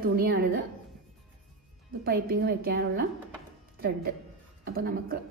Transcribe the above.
തുണിയാണിത്. ഇത് പൈപ്പിംഗ് വെക്കാനുള്ള ത്രെഡ്. അപ്പോൾ നമുക്ക്